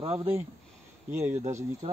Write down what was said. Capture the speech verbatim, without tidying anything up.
Правдой. Я ее даже не красил.